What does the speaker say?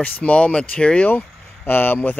Small material.